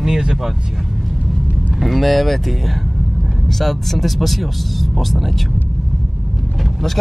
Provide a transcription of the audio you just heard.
Nije zebancija. Ne, ve ti. Sad sam te spasio, posle neću. Znaš.